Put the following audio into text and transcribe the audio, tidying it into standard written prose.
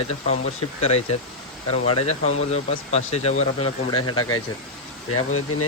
फार्मवर shift करायच्या आहेत, कारण वाड्याच्या फार्मवर जवळपास 500च्या वर आपल्याला कोंबड्या ह्या टाकायच्या आहेत. तर या पद्धतीने.